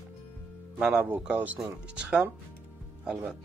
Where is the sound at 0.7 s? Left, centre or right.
Centre.